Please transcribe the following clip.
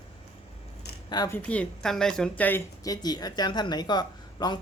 ถ้าพี่ๆท่านใดสนใจเกจิอาจารย์ท่านไหนก็ลอง